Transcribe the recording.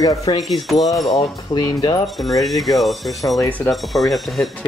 We got Frankie's glove all cleaned up and ready to go. So we're just going to lace it up before we have to hit